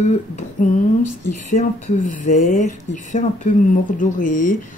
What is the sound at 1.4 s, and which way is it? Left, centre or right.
Speech, left.